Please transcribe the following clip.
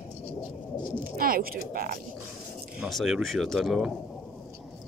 Ale už to vypadá líp. Nás tady ruší letadlo.